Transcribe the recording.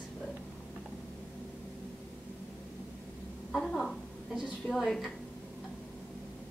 But I don't know. I just feel like